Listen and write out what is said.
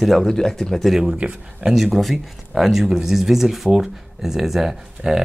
Or radioactive material will give. Angiography this vessel for the.